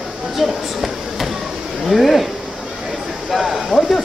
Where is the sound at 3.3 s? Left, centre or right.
Centre.